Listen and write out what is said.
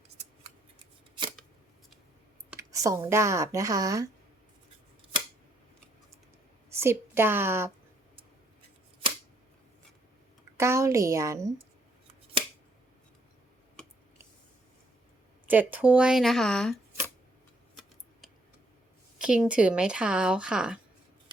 2ดาบนะคะ 10ดาบ 9เหรียญ 7ถ้วยนะคะ คิงถือไม้เท้าค่ะ